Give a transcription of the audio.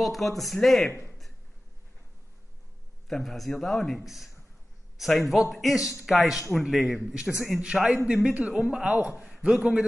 Wort Gottes lebt, dann passiert auch nichts. Sein Wort ist Geist und Leben, ist das entscheidende Mittel, um auch Wirkungen